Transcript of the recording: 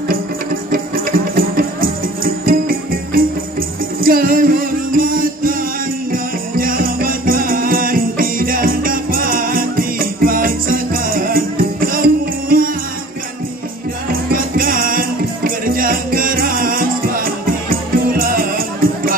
Kehormatan dan jabatan tidak dapat dipaksakan, semua akan didapatkan. Kerja keras banting tulang.